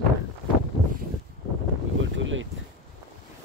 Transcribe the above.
We were too late.